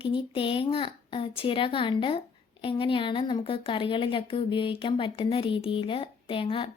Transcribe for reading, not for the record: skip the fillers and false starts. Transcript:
ഇനി തേങ്ങ ചിരകാണ്ട് എങ്ങനെയാണ് നമുക്ക് കറികളിലൊക്കെ ഉപയോഗിക്കാൻ പറ്റുന്ന രീതിയിൽ തേങ്ങ